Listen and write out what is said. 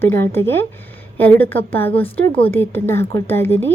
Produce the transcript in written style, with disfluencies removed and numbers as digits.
ಅಳತೆಗೆ 2 ಕಪ್ ಆಗುವಷ್ಟು ಗೋಧಿ ಹಿಟ್ಟನ್ನು ಹಾಕ್ಕೊಳ್ತಾ ಇದ್ದೀನಿ.